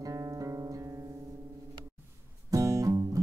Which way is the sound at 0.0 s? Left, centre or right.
Right.